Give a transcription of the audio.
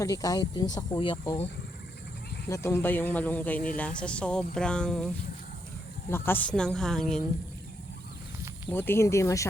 Kahit dun sa kuya ko, natumba yung malunggay nila sa sobrang lakas ng hangin. Buti hindi masyado.